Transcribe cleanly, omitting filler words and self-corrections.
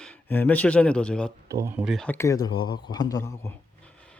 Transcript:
예, 며칠 전에도 제가 또 우리 학교 애들 와갖고 한잔하고.